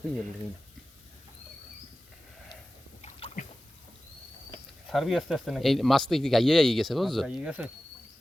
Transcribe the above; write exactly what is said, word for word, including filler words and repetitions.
ছাড়বি আস্তে আস্তে নাকি? এই মাছ তো গাইয়ে গেছে, বুঝছো? গাইয়ে গেছে।